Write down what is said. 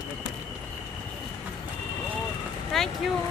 Thank you.